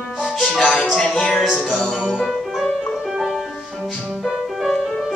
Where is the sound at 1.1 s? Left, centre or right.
Centre.